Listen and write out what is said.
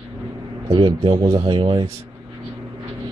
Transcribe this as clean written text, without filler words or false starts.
Tá vendo? Tem alguns arranhões.